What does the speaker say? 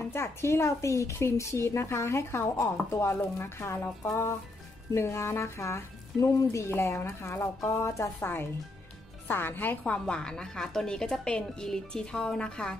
หลังจากที่เราตีครีมชีสนะคะ ให้เขาอ่อนตัวลงนะคะ แล้วก็เนื้อนะคะ นุ่มดีแล้วนะคะ เราก็จะใส่ สารให้ความหวานนะคะ ตัวนี้ก็จะเป็น erythritol นะคะ